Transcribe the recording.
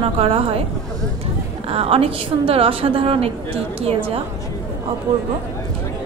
করা হয়। অনেক সুন্দর অসাধারণ একটি কিয়েজা, অপূর্ব।